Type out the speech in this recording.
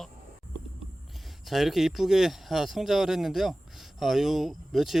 자, 이렇게 이쁘게 성장을 했는데요. 요 며칠.